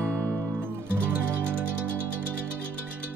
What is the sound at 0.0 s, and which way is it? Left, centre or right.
Music, right.